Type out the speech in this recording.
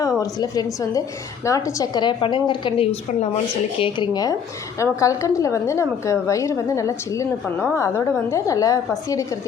ஒரு சில ஃப்ரெண்ட்ஸ் வந்து நாட்டு சர்க்கரை, பனங்கற்கண்டு யூஸ் பண்ணலாமான்னு சொல்லி கேட்குறீங்க. நம்ம கல்கண்டில் வந்து நமக்கு வயிறு வந்து நல்லா சில்லுன்னு பண்ணோம். அதோடு வந்து நல்லா பசி எடுக்கிறதுக்கு.